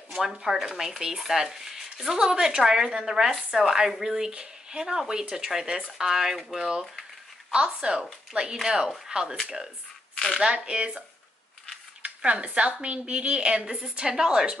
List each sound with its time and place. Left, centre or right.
0.1 s a woman's voice: centre
8.5 s speech: centre
10.1 s a sound: left
10.4 s speech: centre
12.2 s a woman's voice: right